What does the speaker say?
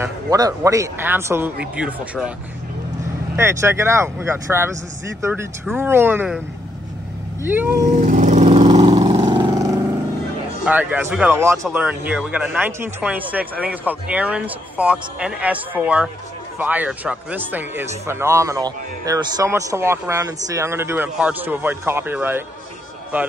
What a absolutely beautiful truck. Hey, check it out. We got Travis's Z32 rolling in. Yo. All right, guys, we got a lot to learn here. We got a 1926, I think it's called Ahrens Fox NS4 fire truck. This thing is phenomenal. There is so much to walk around and see. I'm gonna do it in parts to avoid copyright. But